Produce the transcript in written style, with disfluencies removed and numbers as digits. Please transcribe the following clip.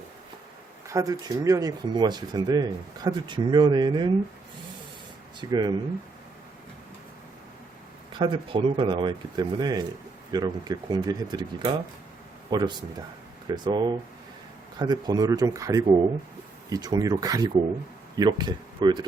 카드 뒷면이 궁금하실 텐데 카드 뒷면에는 지금 카드 번호가 나와 있기 때문에 여러분께 공개해드리기가 어렵습니다. 그래서 카드 번호를 좀 가리고 이 종이로 가리고 이렇게 보여드리도록.